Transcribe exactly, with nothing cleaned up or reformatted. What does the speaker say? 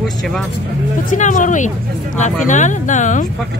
Gust ceva? Puțin amărui. La Amărui? Final, da. Parcă.